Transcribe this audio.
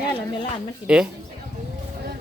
เอ๊ะ